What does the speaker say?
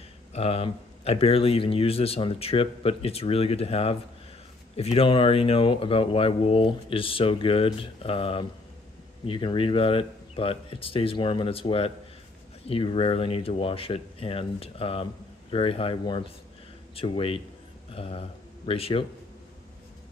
I barely even use this on the trip, but it's really good to have. If you don't already know about why wool is so good, you can read about it, but it stays warm when it's wet. You rarely need to wash it, and very high warmth to weight ratio.